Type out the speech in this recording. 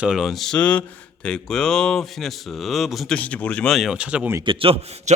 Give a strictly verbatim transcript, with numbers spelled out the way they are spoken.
Excellence 돼 있고요. Finesse 무슨 뜻인지 모르지만 예, 찾아보면 있겠죠. 자.